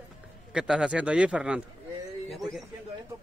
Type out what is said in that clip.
¿Qué estás haciendo allí, Fernando? Fíjate que